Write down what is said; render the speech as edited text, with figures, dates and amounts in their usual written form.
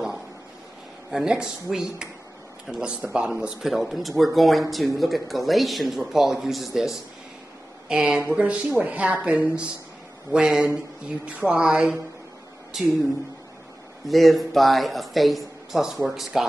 Now next week, unless the bottomless pit opens, we're going to look at Galatians where Paul uses this, and we're going to see what happens when you try to live by a faith plus works gospel.